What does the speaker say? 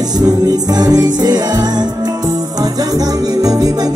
Nitarejea. Wadanganyi na.